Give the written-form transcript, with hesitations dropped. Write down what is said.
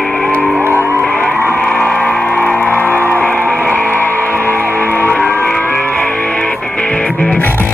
(no speech)